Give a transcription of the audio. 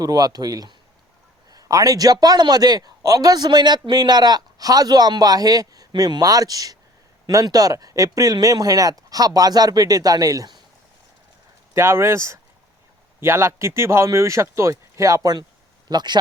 सुरुवात होईल. आणि जपानमध्ये ऑगस्ट महिन्यात मिळणारा हा जो आंबा आहे, मी मार्च नंतर एप्रिल मे महिन्यात हा बाजारपेठेत आणेल. त्यावेळेस याला किती भाव मिळू शकतोय हे आपण लक्षात.